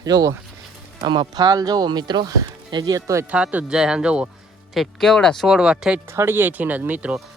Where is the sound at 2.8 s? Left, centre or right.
Right.